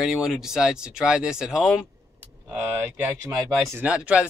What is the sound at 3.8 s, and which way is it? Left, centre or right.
Speech, centre.